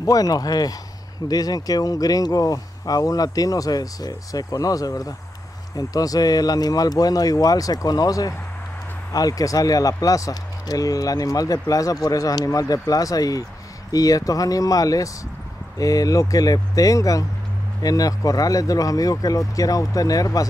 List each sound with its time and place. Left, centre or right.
0.0 s speech: left